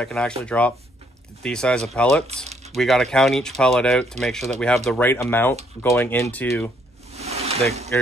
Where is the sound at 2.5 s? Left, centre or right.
Centre.